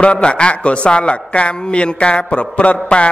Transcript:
ព្រឹត្តអកុសលកម្ម មានការប្រព្រឹត្តបា